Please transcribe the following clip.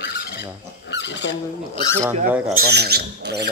Vâng. Không có thuốc chữa. Đây cả con này đây.